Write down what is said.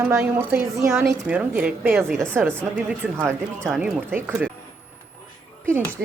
Ben yumurtayı ziyan etmiyorum. Direkt beyazıyla sarısını bir bütün halde bir tane yumurtayı kırıyorum. Pirinçleri